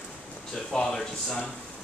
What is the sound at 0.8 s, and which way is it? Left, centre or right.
Speech, centre.